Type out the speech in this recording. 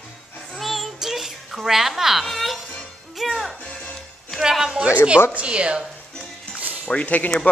Grandma. Grandma Morse gave it to you. Where are you taking your book?